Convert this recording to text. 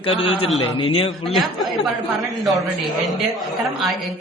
ചോദിച്ചിട്ടില്ലേ ഇനി പുള്ളി? ഞാൻ പറഞ്ഞിട്ടുണ്ട് ഓൾറെഡി. എന്റെ കാരണം.